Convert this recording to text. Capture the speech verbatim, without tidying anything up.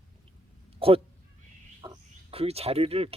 곧 그 자리를.